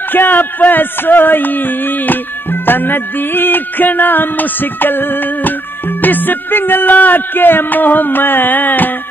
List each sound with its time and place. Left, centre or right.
0.1 s speech: left